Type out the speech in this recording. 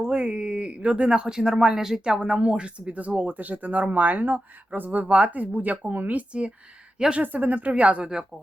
Коли людина хоче нормальне життя, вона може собі дозволити жити нормально, розвиватись в будь-якому місці. Я вже себе не прив'язую до якогось.